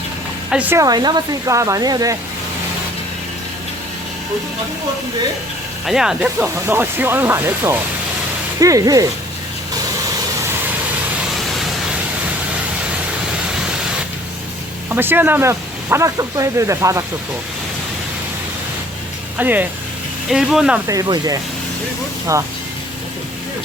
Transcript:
아직 시간 많이 남았으니까 많이 해야 돼. 벌써 다 된 것 같은데? 아니야, 안 됐어. 너 지금 얼마 안 했어. 힐, 힐. 한번 시간 나면 바닥 쪽도 해도 돼, 바닥 쪽도. 아니, 1분 남았다, 1분 이제. 1분? 아.